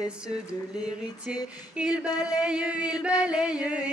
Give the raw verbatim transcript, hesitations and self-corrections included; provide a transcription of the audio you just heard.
De l'héritier. Il balaye, il balaye.